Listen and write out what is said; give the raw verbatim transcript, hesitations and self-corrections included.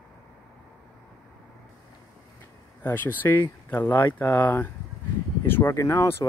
As you see, the light uh, is working now, so.